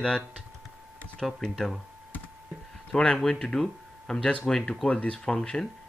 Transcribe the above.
That stop interval. So what I'm going to do, I'm just going to call this function.